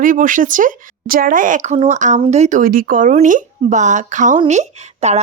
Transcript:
বসেছে। যারা এখনও আমদই তৈরি করনি বা খাওনি তারা।